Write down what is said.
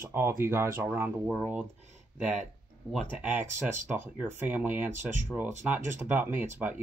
All of you guys all around the world that want to access your family ancestral. It's not just about me, it's about you.